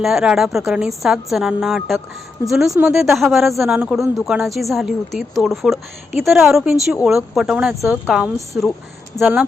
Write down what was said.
राडा प्रकरणी 7 जणांना अटक. जुलूसमध्ये 10-12 जणांकडून दुकानाची झाली होती तोडफोड. इतर आरोपींची ओळख पटवण्याचं काम सुरू. जालना.